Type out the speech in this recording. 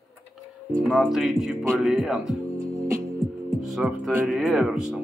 На три типа лент. С автореверсом.